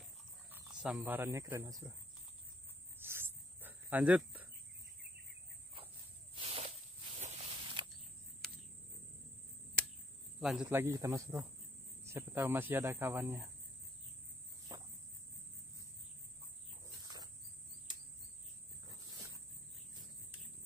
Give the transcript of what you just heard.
Sambarannya keren Mas Bro. Lanjut. Lanjut lagi kita Mas Bro. Siapa tahu masih ada kawannya.